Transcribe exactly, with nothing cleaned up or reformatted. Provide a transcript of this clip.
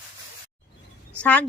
শাক।